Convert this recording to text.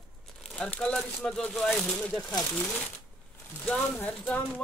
और कलर इसमें जो जो आए हैं मैं दिखा दूंगी। जाम है जाम।